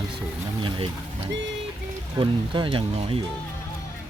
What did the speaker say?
สูงนะมีอะไรบ้าง คนก็ยังน้อยอยู่